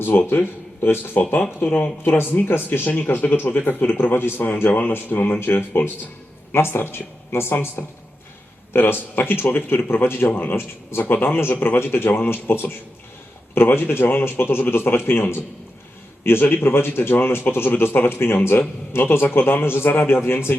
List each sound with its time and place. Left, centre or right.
0.0 s a man's voice: left
6.5 s speech: left
7.8 s a man's voice: left
8.7 s speech: left
11.5 s a man's voice: left
11.8 s speech: left